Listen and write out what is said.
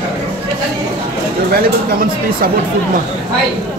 Your valuable comments please about food ma.